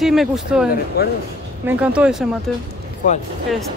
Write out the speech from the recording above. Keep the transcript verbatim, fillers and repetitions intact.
Sí, me gustó. ¿De recuerdos? Me encantó ese, Mateo. ¿Cuál? Este.